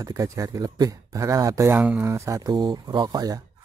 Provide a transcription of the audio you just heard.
Tiga jari lebih, bahkan ada yang satu rokok ya.